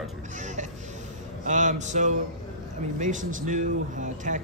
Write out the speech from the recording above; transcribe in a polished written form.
So, I mean, Mason's new.